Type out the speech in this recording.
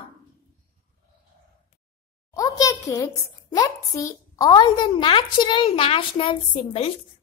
Okay kids, let's see all the natural national symbols.